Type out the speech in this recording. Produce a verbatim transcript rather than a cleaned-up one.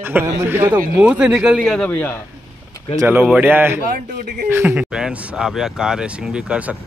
तो मुंह से निकल गया था भैया। चलो बढ़िया है। फ्रेंड्स आप यहाँ कार रेसिंग भी कर सकते।